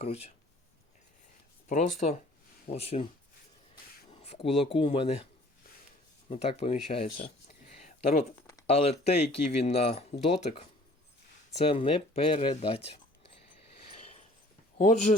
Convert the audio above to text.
Круть. Просто ось він в кулаку у мене. Ну так поміщається. Народ, але те, який він на дотик, це не передать. Отже,